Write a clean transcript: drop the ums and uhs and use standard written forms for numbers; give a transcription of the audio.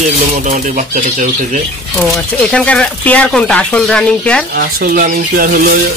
এগুলো মোটামুটি বাচ্চা টাচ্চা উঠেছে। ও আচ্ছা, এখানকার পেয়ার কোনটা আসল রানিং পেয়ার? আসল রানিং পেয়ার হলো।